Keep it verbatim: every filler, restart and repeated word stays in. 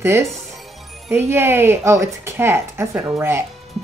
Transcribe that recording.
This, yay. Oh, it's a cat. I said a rat.